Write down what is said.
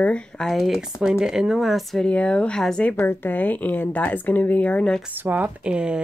I explained it in the last video, has a birthday, and that is going to be our next swap. And